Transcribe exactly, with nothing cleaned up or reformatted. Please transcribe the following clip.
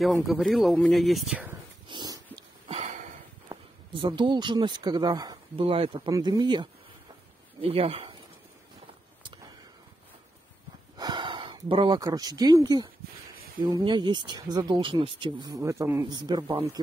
Я вам говорила, у меня есть задолженность, когда была эта пандемия, я брала, короче, деньги, и у меня есть задолженности в этом в Сбербанке.